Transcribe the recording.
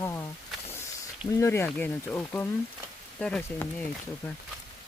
물놀이 하기에는 조금 떨어져 있네요, 이쪽은.